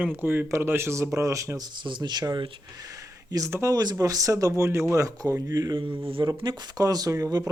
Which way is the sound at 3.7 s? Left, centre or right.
Right.